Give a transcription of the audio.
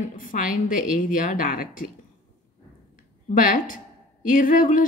Find the area directly. But irregular